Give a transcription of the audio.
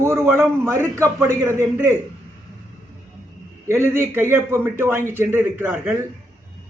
ஊர்வலம் மறுக்கப்படுகிறது என்று எழுதி கையொப்பமிட்டு வாங்கி சென்று இருக்கிறார்கள்.